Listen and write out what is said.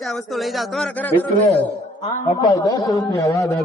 આ વસ્તુ લઈ જાઓ તમારા ઘરે. મિત્રો, અપાય 10 રૂપિયા. વાહ.